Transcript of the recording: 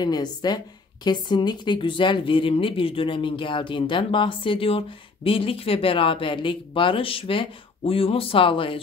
Kesinlikle güzel, verimli bir dönemin geldiğinden bahsediyor. Birlik ve beraberlik, barış ve uyumu sağlayacak.